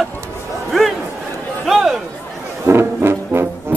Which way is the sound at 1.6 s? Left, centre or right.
Centre.